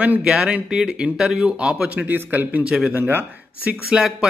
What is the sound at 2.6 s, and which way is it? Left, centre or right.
Speech, centre.